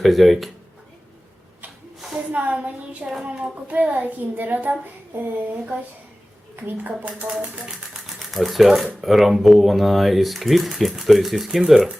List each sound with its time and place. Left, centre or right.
0.0 s speech: centre
2.1 s a child's voice: right
6.7 s a child's voice: right
8.3 s speech: centre